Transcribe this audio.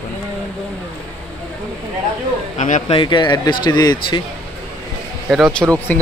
আমি আপনাকে অ্যাড্রেসটি দিয়ে দিচ্ছি। এটা হচ্ছে রূপসিং।